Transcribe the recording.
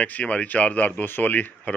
Maxi हमारी 4200 वाली।